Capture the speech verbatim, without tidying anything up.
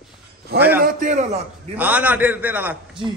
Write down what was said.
हाँ ना तेरह लाख। हाँ ना डेढ़ तेरह लाख। जी।